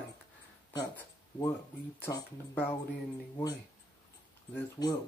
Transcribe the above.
That's what we talking about anyway. That's what.